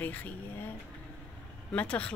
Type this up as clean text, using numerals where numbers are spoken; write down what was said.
تاريخية ما تخلص.